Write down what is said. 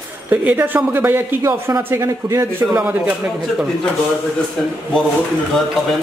তো এটা সম্পর্কে ভাইয়া কি কি অপশন আছে এখানে খুঁটিনাটি সেগুলো আমাদেরকে আপনাকে হেল্প করবেন। তিনটা ডয়ার পেতেছেন, বড় বড় তিনটা ডয়ার পাবেন।